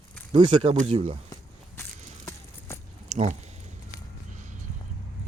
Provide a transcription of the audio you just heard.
Дивись, яка будівля. О.